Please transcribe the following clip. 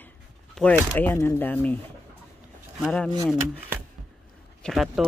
Pork, ayan, ang dami. Marami yan, oh. Tsaka to.